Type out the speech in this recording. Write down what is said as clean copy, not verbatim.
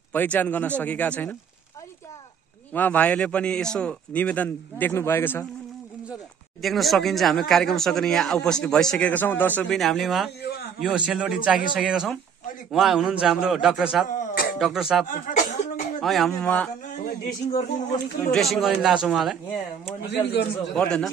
पहिचान गर्न सकेका छैन। उहाँ भाइहरूले पनि यसो निवेदन देख्नु भएको छ। देख्न सकिन्छ, हामी कार्यक्रम सकेर यहाँ उपस्थित भइसकेका छौँ। दर्शकबिन, हामीले उहाँ यो सेलरोटी चाखिसकेका छौँ। उहाँ हुनुहुन्छ हाम्रो डाक्टर साहब। डाक्टर साहब, हामी उहाँ ड्रेसिङ गर्ने लाग्छौँ उहाँलाई। पर्दैन।